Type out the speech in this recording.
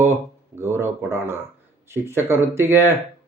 ಗೌರವ ಕೊಡೋಣ. ಶಿಕ್ಷಕ ವೃತ್ತಿಗೆ.